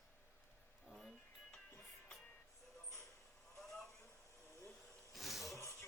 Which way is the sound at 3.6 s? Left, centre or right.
Centre.